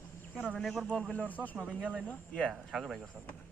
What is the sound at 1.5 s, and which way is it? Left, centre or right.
A man's voice, centre.